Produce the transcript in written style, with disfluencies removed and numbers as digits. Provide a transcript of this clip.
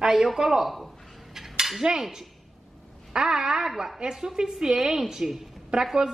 Aí eu coloco. Gente, a água é suficiente pra